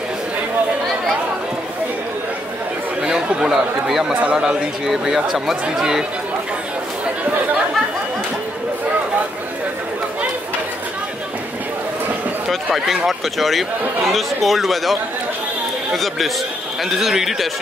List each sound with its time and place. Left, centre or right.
3.0 s chatter: centre
3.3 s speech: centre
4.1 s speech: right
4.4 s speech: centre
12.7 s speech: centre